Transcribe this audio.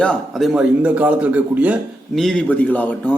அதே மாதிரி இந்த காலத்தில் இருக்கக்கூடிய நீதிபதிகளாகட்டும்.